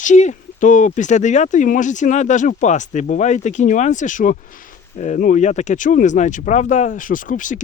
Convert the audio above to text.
То після 9-ї може ціна навіть впасти. Бувають такі нюанси, що ну, я таке чув, не знаю, чи правда, що скупщики.